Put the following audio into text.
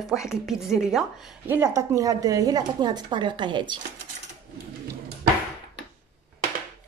واحد البيتزيريا، هي اللي عطاتني هاد الطريقة هادي.